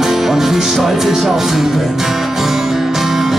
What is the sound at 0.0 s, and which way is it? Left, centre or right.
Music, centre.